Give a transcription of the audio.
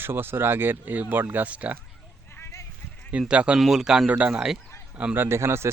বছর আগের এই বট গাছটা, কিন্তু এখন মূল কাণ্ডটা নাই। আমরা দেখানোর চেষ্টা।